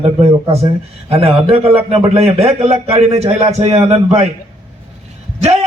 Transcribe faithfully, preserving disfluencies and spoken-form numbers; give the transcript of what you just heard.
આનંદભાઈ રોકાશે અને અડધા કલાકના બદલે અહીંયા બે કલાક કાઢીને ચાલ્યા છે અહીંયા આનંદભાઈ. જય.